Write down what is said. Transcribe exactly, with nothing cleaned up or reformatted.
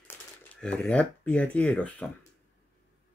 Räppiä tiedossa.